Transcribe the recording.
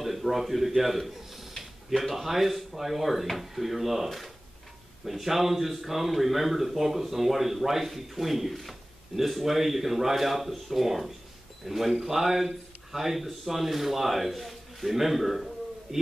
That brought you together. Give the highest priority to your love. When challenges come, remember to focus on what is right between you. In this way, you can ride out the storms. And when clouds hide the sun in your lives, remember,